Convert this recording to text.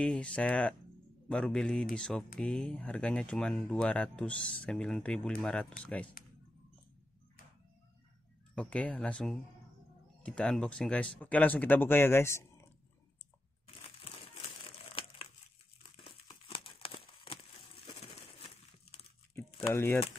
Saya baru beli di Shopee, harganya cuma 209.500 guys. Oke, langsung kita unboxing guys. Oke, langsung kita buka ya guys. Kita lihat.